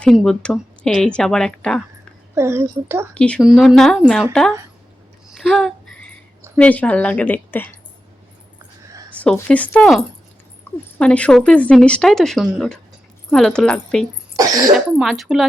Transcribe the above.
লাফিং বুদ্ধ। এই যে আবার একটা, কি সুন্দর না ম্যাওটা, হ্যাঁ বেশ ভালো লাগে দেখতে। শোপিস তো, মানে শোপিস জিনিসটাই তো সুন্দর, ভালো তো লাগবেই। এই দেখো মাছগুলো।